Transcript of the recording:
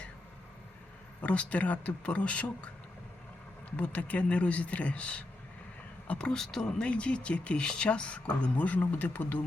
Розтирати в порошок, бо таке не розітреш. А просто знайдіть якийсь час, коли можна буде подумати.